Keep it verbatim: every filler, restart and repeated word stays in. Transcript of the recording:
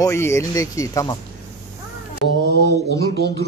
O iyi, elindeki iyi, tamam. Oo, Onur dondurma.